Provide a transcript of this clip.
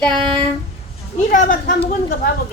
이리 와봐, 다 먹은 거 봐보게.